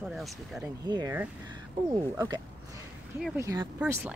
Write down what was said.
What else we got in here? Oh, okay. Here we have purslane.